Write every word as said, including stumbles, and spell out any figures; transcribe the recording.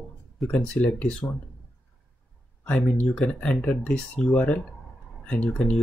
You can select this one. I mean, you can enter this U R L and you can use.